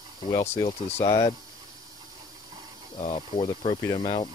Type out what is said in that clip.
Well seal to the side. Pour the appropriate amount.